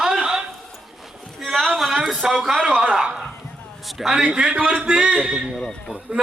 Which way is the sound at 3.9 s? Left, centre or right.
Centre.